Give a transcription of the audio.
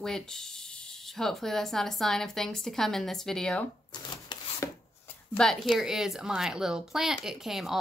Which hopefully that's not a sign of things to come in this video. But here is my little plant. It came all